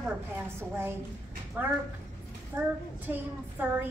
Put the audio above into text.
Pass away. Mark 13:30.